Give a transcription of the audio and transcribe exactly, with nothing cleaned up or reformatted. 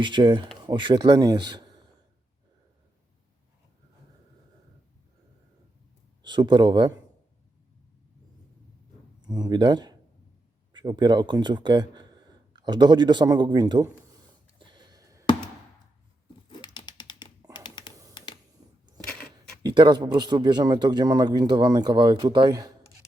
Oczywiście oświetlenie jest superowe. Widać? Się opiera o końcówkę, aż dochodzi do samego gwintu. I teraz po prostu bierzemy to, gdzie ma nagwintowany kawałek tutaj.